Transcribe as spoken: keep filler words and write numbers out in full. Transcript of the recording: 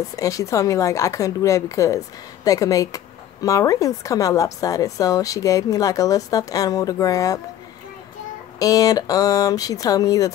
And she told me like I couldn't do that because that could make my rings come out lopsided. So she gave me like a little stuffed animal to grab. And um, she told me to